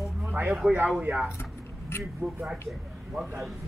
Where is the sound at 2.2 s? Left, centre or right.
Centre.